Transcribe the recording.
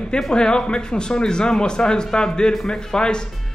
Em tempo real, como é que funciona o exame, mostrar o resultado dele, como é que faz.